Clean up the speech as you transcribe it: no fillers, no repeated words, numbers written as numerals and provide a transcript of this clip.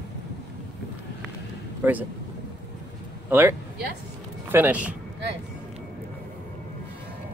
Where is it? Alert? Yes. Finish. Nice.